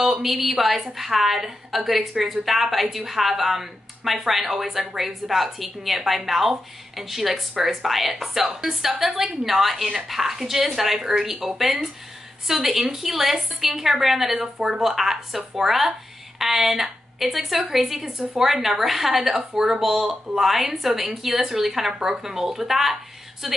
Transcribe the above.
Maybe you guys have had a good experience with that, but I do have my friend always like raves about taking it by mouth and she like swears by it. So stuff that's like not in packages that I've already opened. So the Inkey List skincare brand that is affordable at Sephora, and it's like so crazy because Sephora never had affordable lines, so the Inkey List really kind of broke the mold with that. So they